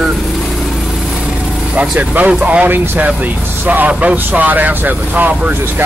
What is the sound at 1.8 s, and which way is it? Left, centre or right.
Speech, right.